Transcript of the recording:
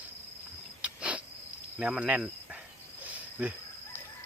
เนื้อมันแน่น